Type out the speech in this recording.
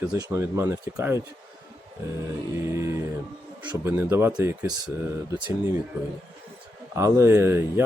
Фізично від мене втікають, і щоб не давати якісь доцільні відповіді. Але я